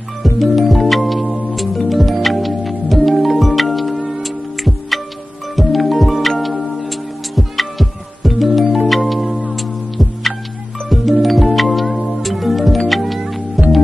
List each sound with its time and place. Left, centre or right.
0.2 s music: centre
7.3 s music: centre